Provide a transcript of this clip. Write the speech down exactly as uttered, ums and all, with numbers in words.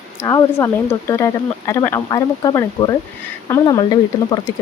ആ ഒരു സമയം തൊട്ട് ഒരു അര അര അരമുക്കാൽ മണിക്കൂർ നമ്മൾ നമ്മളുടെ വീട്ടിൽ നിന്ന് പുറത്തേക്ക്.